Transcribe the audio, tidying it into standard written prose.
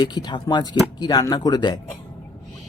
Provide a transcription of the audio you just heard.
দেখি ঠাকুমা আজকে কি রান্না করে দেয়।